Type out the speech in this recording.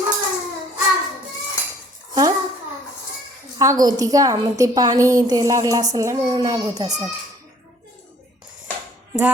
हां, आग होती का? मग ते पाणी ते लागलं असेल ना, म्हणून आग होत असेल.